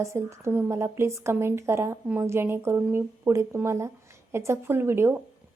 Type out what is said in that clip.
असेल तर तुम्ही मला प्लीज कमेंट करा, मग जेणेकरून मी पुढे तुम्हाला याचा फुल व्हिडिओ.